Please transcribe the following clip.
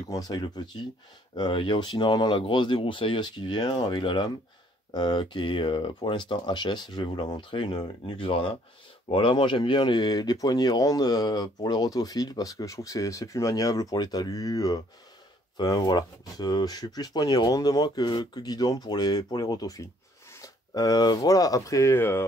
Commencer avec le petit. Il y a aussi normalement la grosse débroussailleuse qui vient avec la lame, qui est pour l'instant HS. Je vais vous la montrer, une Husqvarna. Voilà, moi j'aime bien les poignées rondes pour le rotofil parce que je trouve que c'est plus maniable pour les talus. Enfin voilà, je suis plus poignée ronde moi que guidon pour les rotofils. Voilà, après.